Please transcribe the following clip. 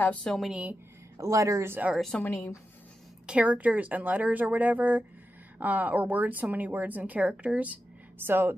Have so many letters or so many characters and letters or whatever, or words, so many words and characters. So.